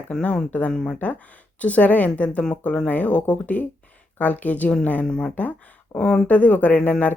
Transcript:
లేకుండా ఉంటుందన్నమాట. చూసారా ఎంతెంత ముక్కలు ఉన్నాయో, ఒక్కొక్కటి 1/4 కేజీ ఉన్నాయన్నమాట. ఉంటుంది ఒక 2.5.